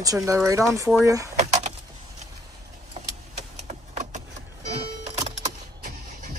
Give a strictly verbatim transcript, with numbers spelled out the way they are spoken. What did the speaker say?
Turn that right on for you.